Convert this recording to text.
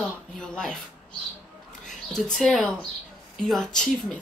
In your life, to tell in your achievement.